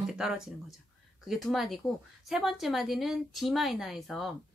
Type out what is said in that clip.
이렇게 떨어지는 거죠. 그게 두 마디고, 세 번째 마디는 D 마이너에서.